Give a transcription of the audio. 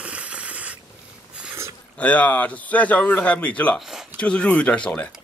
哎呀，这蒜香味的还美极了，就是肉有点少了。